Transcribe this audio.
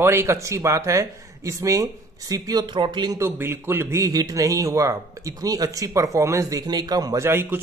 और एक अच्छी बात है, इसमें सीपीयू थ्रॉटलिंग तो बिल्कुल भी हिट नहीं हुआ। इतनी अच्छी परफॉर्मेंस देखने का मजा ही कुछ।